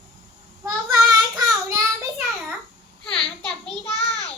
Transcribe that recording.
วาวายเขานะไม่ใช่เหรอ หาจับไม่ได้